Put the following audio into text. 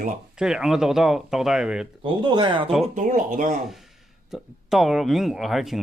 了。这两个都倒带呗，都倒带啊，都是老的。到民国还挺。